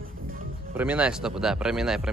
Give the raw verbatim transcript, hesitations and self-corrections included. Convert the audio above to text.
Проминай стопы, да, проминай, проминай.